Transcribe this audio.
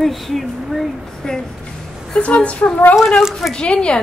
This one's from Roanoke, Virginia.